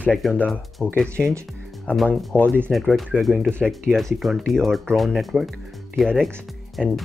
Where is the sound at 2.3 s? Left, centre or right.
Right.